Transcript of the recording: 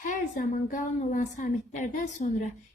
Hər zaman qalın olan samitlərdən sonra.